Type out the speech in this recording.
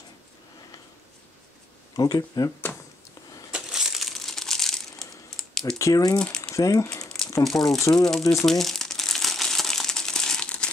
Okay, yeah. A keyring thing from Portal 2, obviously.